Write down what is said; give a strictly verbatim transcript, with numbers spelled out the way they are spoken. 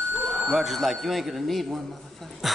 Roger's like, you ain't gonna need one, motherfucker.